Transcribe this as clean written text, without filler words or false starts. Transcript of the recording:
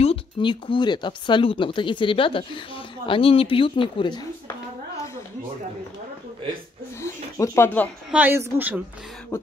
Пьют, не курят, абсолютно. Вот эти ребята, они не пьют, не курят. Вот по два. А, я с гушем. Вот.